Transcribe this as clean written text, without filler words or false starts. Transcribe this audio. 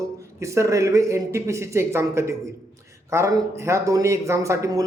की sir, railway NTPCची exam कधी होईल? कारण ह्या दोन्ही एक्झामसाठी मुलं.